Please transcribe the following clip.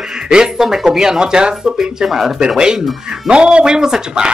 Esto me comí anoche, a su pinche madre, pero bueno, no fuimos a chupar.